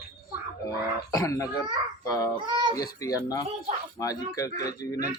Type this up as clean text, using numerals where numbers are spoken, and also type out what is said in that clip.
नगर SP यांना माझी कळकळीची विनंती.